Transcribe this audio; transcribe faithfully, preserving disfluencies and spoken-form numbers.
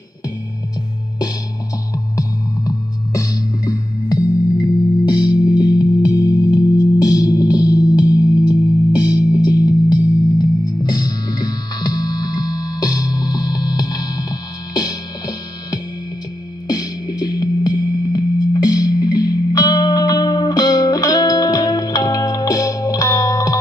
(no speech)